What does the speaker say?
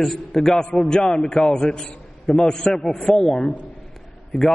The Gospel of John because it's the most simple form. The